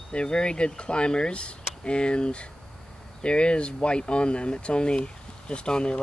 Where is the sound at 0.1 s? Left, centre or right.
Left.